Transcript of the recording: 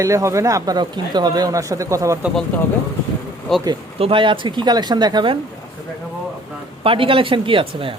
হবে না, আপনারাও কিনতে হবে, ওনার সাথে কথাবার্তা বলতে হবে। ওকে, তো ভাই আজকে কি কালেকশন দেখাবেন? আজকে দেখাবো আপনার পার্টি কালেকশন কি আছে ভাইয়া?